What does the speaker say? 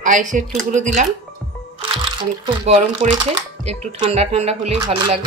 আইসের টুকরো দিলাম, কারণ খুব গরম পড়েছে, একটু ঠান্ডা ঠান্ডা হলেই ভালো লাগে।